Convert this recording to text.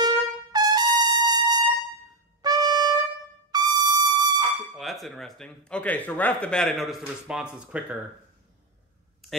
Well, that's interesting. Okay, so right off the bat, I noticed the response is quicker.